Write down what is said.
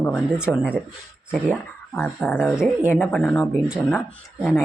வந்து சொன்னது. சரியா? அப்போ அதாவது என்ன பண்ணணும் அப்படின்னு சொன்னால், நான்.